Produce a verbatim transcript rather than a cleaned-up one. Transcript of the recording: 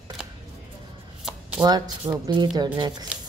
What will be their next